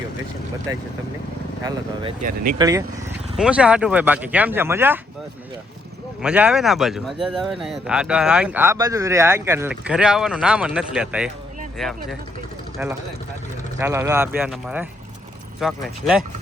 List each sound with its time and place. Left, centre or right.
1.6 s speech: centre
6.2 s speech: centre
13.7 s speech: centre